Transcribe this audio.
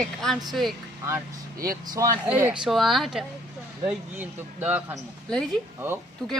801. 8 108 લે. 108. લઈ ગઈ ને તો દવાખાનું. લઈ જી. હો. તું કે.